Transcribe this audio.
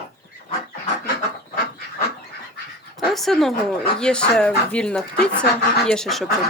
Але все одно є ще вільна птиця, є ще що.